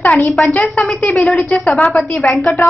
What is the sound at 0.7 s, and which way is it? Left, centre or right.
Speech, centre.